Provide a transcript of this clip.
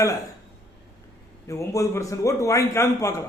நீ 9% ஓட்டு வாங்கி காமி பார்க்கலாம்.